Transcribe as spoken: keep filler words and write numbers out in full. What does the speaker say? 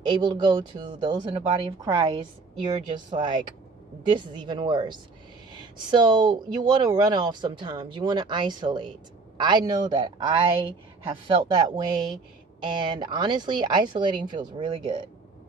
Able to go to those in the body of Christ, you're just like, this is even worse. So you want to run off sometimes. You want to isolate. I know that I have felt that way. And honestly, isolating feels really good.